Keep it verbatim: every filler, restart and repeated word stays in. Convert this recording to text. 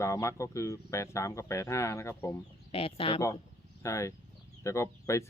บ่าวมักก็คือแปดสามกับแปดห้านะครับผม แปดสาม แล้วก็ใช่ แต่ก็ไป